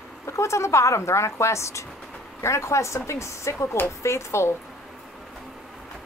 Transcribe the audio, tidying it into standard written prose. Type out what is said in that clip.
Look at what's on the bottom. They're on a quest. You're on a quest. Something cyclical, faithful.